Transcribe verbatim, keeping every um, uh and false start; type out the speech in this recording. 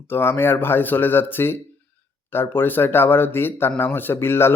তো আমি আর ভাই চলে যাচ্ছি। তার পরিচয়টা আবারও দিই, তার নাম হচ্ছে বিল্লাল।